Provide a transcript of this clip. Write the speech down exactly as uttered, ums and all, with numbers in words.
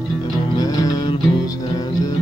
And a man whose hands have